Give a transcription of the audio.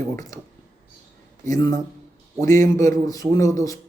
കൊടുത്തു. ഇന്ന് ഉദയംപേരൂർ സൂനഹദോസ്.